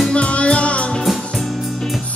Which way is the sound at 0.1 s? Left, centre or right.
Left.